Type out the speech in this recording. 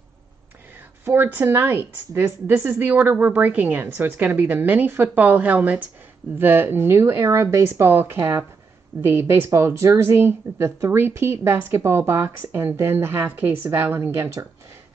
For tonight, this is the order we're breaking in. So it's going to be the mini football helmet, the New Era baseball cap, the baseball jersey, the three-peat basketball box, and then the half case of Allen and Ginter.